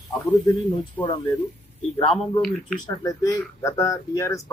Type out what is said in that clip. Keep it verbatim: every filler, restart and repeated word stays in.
అభివృద్ధిని నోచుకోవడం లేదు. ఈ గ్రామంలో మీరు చూసినట్లయితే గత టీఆర్ఎస్.